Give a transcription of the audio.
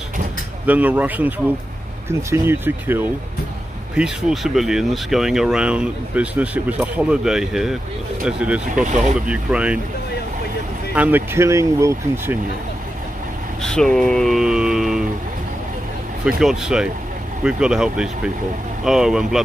Then the Russians will continue to kill peaceful civilians going around business. It was a holiday here, as it is across the whole of Ukraine, and the killing will continue. So, for God's sake, we've got to help these people. Oh, and blood.